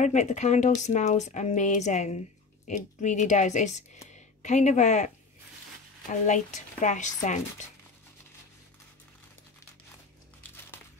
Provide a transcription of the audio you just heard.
I admit the candle smells amazing. It really does. It's kind of a light, fresh scent.